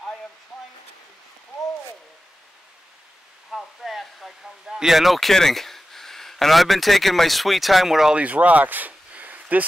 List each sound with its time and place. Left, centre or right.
3.5 s speech: centre
8.1 s speech: right